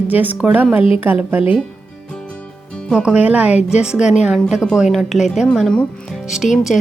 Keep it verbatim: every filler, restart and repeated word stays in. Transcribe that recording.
Edges కూడా మళ్ళీ కలపాలి. ఒకవేళ ఆ ఎడ్జెస్ కానీ అంటకపోయినట్లయితే మనము స్టీమ్.